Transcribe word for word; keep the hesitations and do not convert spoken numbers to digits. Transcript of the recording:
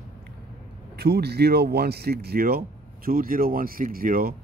two zero one six zero, two zero one six zero.